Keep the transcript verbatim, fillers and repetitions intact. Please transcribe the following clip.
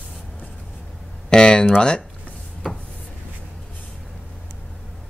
And run it.